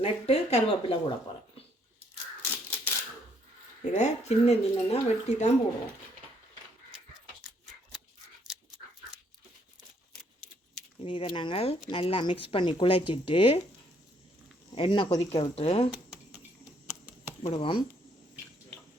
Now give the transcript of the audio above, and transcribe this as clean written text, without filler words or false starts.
நட்டு கருவேப்பிலை போட போகிறேன். இதை சின்ன சின்னதாக வெட்டி தான் போடுவோம். இனி இதை நாங்கள் நல்லா மிக்ஸ் பண்ணி குழைச்சிட்டு எண்ணெய் கொதிக்க விட்டு விடுவோம்.